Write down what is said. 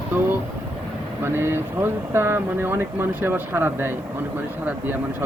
তো মানে সহযোগিতা মানে অনেক মানুষই আবার সাড়া দেয়, অনেক মানুষ সাড়া দিয়ে মানে।